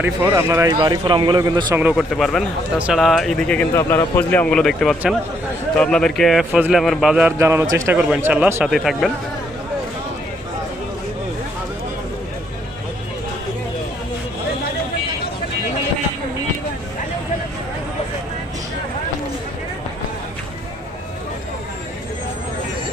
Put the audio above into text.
বারি four, আপনারা এই বারি four আমগুলো কিন্তু সংগ্রহ করতে পারবেন। তাছাড়া এদিকে কিন্তু আপনারা ফজলি আমগুলো দেখতে পাচ্ছেন। তো আপনাদেরকে ফজলি আমের বাজার জানানোর চেষ্টা করবো ইনশাল্লাহ, সাথেই থাকবেন।